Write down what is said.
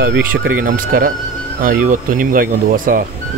ವೀಕ್ಷಕರಿಗೆ ನಮಸ್ಕಾರ. ಇವತ್ತು ನಿಮಗಾಗಿ ಒಂದು ಹೊಸ